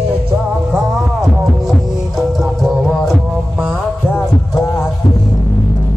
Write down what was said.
Jokowi, Prabowo, Roma dan Bakri.